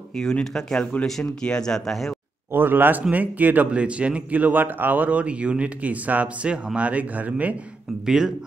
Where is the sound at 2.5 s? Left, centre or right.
Right.